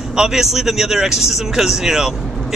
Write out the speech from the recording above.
Obviously, than the other exorcism, because, you know,